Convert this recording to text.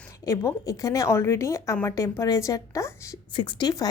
এবং এখানে অলরেডি আমার টেম্পারেচারটা 65।